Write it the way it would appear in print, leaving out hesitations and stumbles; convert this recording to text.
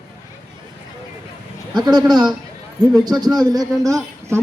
అక్కడక్కడ మీ విచక్షణ అవి లేకుండా.